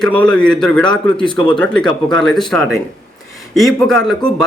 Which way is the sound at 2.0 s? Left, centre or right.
Centre.